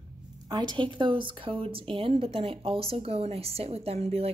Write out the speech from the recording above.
I take those codes in, but then I also go and I sit with them and be like,